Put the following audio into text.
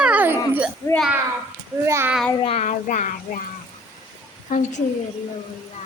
Ra ra ra ra ra. Country.